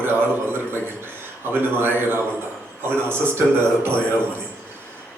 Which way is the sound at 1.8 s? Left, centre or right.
Right.